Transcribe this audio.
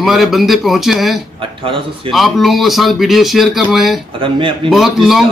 हमारे बंदे पहुंचे हैं। 1800 आप लोगों के साथ वीडियो शेयर कर रहे हैं। अगर मैं अपनी बहुत लॉन्ग।